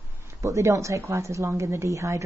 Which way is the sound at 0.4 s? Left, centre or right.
Right.